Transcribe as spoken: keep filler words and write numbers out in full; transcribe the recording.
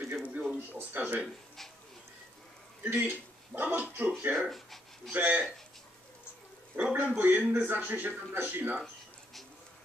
Będzie mówiło już o skażeniu. Czyli mam odczucie, że problem wojenny zacznie się tam nasilać.